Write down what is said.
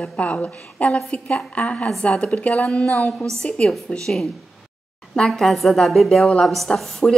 Paula, ela fica arrasada porque ela não conseguiu fugir. Na casa da Bebel, Olavo está furioso.